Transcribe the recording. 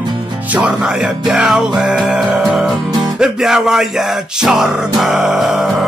Черное белым, белое черным.